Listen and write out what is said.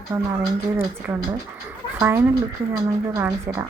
ഒന്ന് അറേഞ്ച് ചെയ്ത് വെച്ചിട്ടുണ്ട്. ഫൈനൽ ലുക്ക് ഞാൻ നിങ്ങൾക്ക് കാണിച്ചു തരാം.